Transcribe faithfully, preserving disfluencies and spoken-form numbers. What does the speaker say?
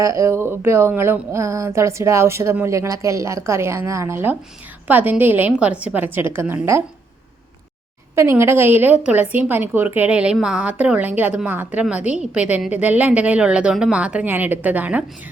ഉപയോഗങ്ങളും തുളസിയുടെ ഔഷധ മൂല്യങ്ങളൊക്കെ എല്ലാവർക്കും അറിയാവുന്നതാണല്ലോ. അപ്പോൾ അതിന്റെ ഇലയും കുറച്ച് പറിച്ചെടുക്കുന്നുണ്ട്. ഇപ്പം നിങ്ങളുടെ കയ്യിൽ തുളസിയും പനിക്കൂർക്കയുടെ ഇലയും മാത്രം ഉള്ളെങ്കിൽ അത് മാത്രം മതി. ഇപ്പോൾ ഇതെന്റെ ഇതെല്ലാം എന്റെ കയ്യിലുള്ളതുകൊണ്ട് മാത്രം ഞാൻ എടുത്തതാണ്.